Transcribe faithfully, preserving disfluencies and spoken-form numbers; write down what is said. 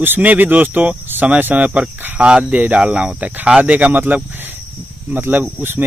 उसमें भी दोस्तों समय समय पर खाद डालना होता है। खाद्य का मतलब मतलब उसमें।